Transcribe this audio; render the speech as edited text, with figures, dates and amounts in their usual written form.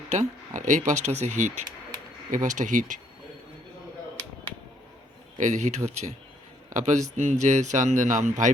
আর এই পাশটা হচ্ছে হিট, এই পাশটা হিট, এই যে হিট হচ্ছে। আপনারা যে চান যে না ভাই।